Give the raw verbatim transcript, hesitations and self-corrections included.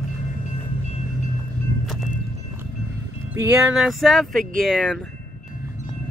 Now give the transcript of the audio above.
B N S F again.